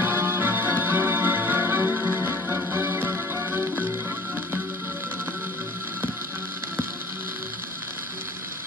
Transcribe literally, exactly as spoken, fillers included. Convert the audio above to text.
(no speech)